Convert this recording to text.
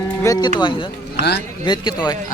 वेत किती आहे? हा? वेत किती आहे?